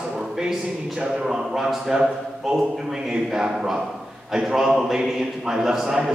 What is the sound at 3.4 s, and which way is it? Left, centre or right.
Speech, centre.